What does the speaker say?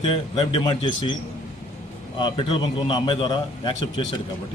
Bribe demand చేసి ఆ petrol బంక్లో ఉన్న అమ్మాయి ద్వారా యాక్సెప్ట్ చేశాడు కాబట్టి.